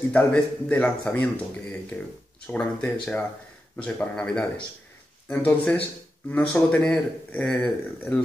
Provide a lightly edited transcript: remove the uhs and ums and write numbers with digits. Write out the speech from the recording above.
Y tal vez de lanzamiento, que seguramente sea, no sé, para Navidades. Entonces, no solo tener el